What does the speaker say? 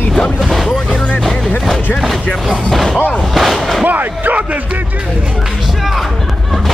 WWE Internet and Heavyweight Championship. Oh my goodness, did you?